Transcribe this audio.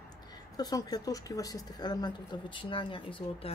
To są kwiatuszki właśnie z tych elementów do wycinania i złote.